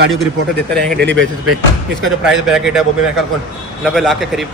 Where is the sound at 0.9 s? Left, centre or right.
Right.